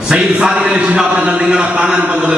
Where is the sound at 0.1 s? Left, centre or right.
Centre.